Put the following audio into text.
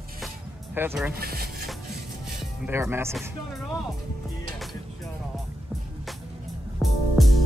Pads are in. And they are massive. Shut it off. Yeah, it shut off.